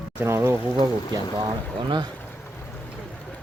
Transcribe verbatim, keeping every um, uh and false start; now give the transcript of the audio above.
ကျွန်တော်တို့ဟိုဘက်ကိုပြန်သွားမယ်ပေါ့နော်။